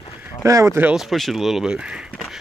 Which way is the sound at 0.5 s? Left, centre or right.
Right.